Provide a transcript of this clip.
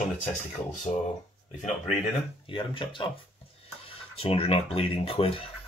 On the testicles, so if you're not breeding them, you get them chopped off. 200 odd bleeding quid.